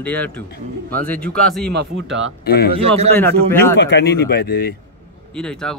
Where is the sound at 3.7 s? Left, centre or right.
Left.